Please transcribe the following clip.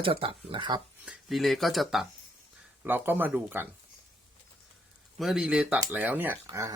จะตัดนะครับ รีเลย์ก็จะตัด เราก็มาดูกัน เมื่อรีเลย์ตัดแล้วเนี่ย